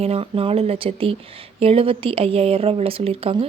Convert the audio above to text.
4,75,000 ரூபா விலை சொல்லியிருக்காங்க.